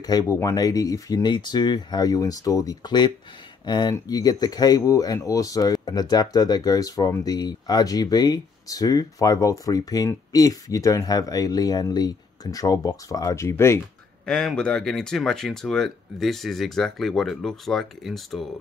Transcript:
Cable 180 if you need to, how you install the clip, and you get the cable and also an adapter that goes from the RGB to 5 volt 3 pin if you don't have a Lian Li control box for RGB. And without getting too much into it, this is exactly what it looks like installed.